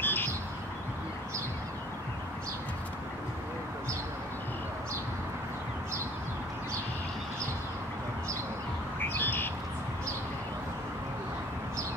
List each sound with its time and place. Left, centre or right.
0.0 s bird: left
9.1 s bird: left